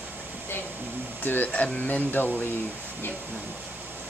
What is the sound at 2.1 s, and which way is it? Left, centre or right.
Speech, left.